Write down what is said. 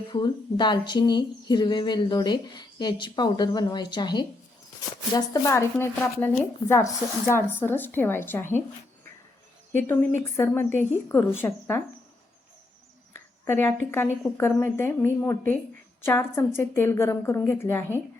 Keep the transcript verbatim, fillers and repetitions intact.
फूल, दालचिनी, हिरवे वेलदोडे याची पावडर बनवायची आहे. जास्त बारीक नाही तर आपल्याला हे जाडसर जाडसरच ठेवायचे आहे. हे तुम्ही मिक्सरमध्येही करू शकता. तर या ठिकाणी कुकरमध्ये मी मोठे चार चमचे तेल गरम करून घेतले आहे.